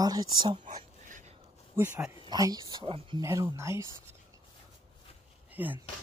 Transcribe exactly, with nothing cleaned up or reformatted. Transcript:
Someone with a knife, a metal knife, and.